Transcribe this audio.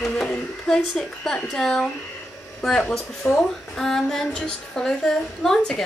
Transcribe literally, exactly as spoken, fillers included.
And then place it back down where it was before, and then just follow the lines again.